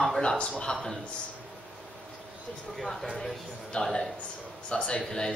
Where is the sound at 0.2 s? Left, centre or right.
Centre.